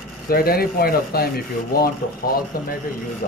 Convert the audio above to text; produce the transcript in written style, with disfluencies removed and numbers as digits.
So at any point of time, if you want to halt the measure, use the